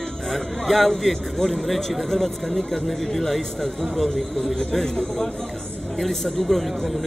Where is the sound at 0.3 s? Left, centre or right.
Centre.